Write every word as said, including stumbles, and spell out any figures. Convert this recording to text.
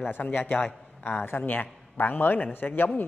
Là xanh da trời, à, xanh nhạt. Bản mới này nó sẽ giống như.